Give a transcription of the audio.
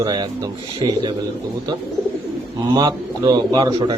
একদম সেই লেভেলের কবুতর, মাত্র 1200 টাকা।